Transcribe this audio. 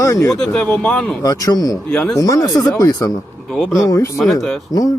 Вводите в оману. А чому? У Я не знаю, мене все записано. Ну і Добре, у все. мене теж. Ну.